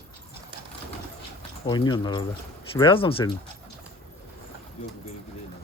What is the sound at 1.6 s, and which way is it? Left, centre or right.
Speech, centre.